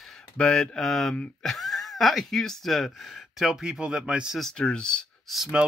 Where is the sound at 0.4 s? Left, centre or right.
Centre.